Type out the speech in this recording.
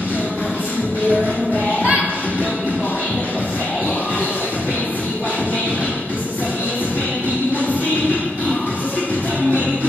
One, two, there and back. No, you gon' end up a fag. I look like a fancy white man. This is obvious family, you understand me? So skip the talking, baby.